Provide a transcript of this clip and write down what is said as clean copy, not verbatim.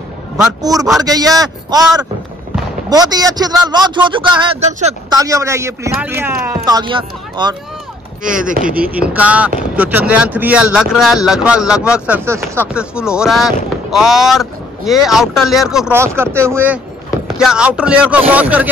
भरपूर भर गई है और बहुत ही अच्छी तरह लॉन्च हो चुका है। दर्शक तालियां बजाइए प्लीज, प्लीज तालियां। और ये देखिए जी, इनका जो चंद्रयान 3 है लग रहा है लगभग लगभग सक्सेसफुल हो रहा है। और ये आउटर लेयर को क्रॉस करते हुए, क्या आउटर लेयर को क्रॉस करके।